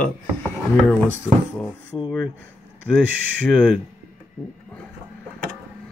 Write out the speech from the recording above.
Up. The mirror wants to fall forward. This should.